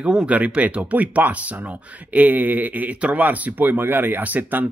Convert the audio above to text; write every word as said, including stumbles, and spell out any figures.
Comunque, ripeto, poi passano e, e trovarsi poi magari a settanta.